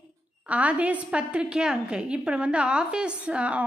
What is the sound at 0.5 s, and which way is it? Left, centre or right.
A woman's voice, right.